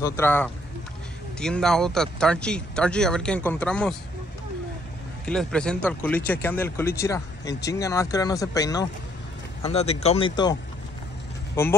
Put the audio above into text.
Otra tienda, otra Target, a ver qué encontramos. Aquí les presento al culiche, que anda el culiche, mira, en chinga, nomás que ahora no se peinó. Anda de incógnito.